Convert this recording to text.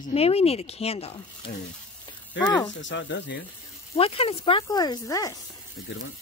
Maybe we need a candle. There it is. That's how it does here. What kind of sparkler is this? A good one.